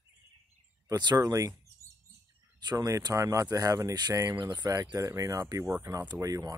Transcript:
But certainly, certainly a time not to have any shame in the fact that it may not be working out the way you want.